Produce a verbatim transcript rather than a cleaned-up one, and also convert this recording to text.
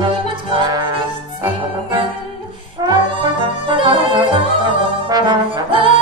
Niemand kann mich zwingen. Da, da, da.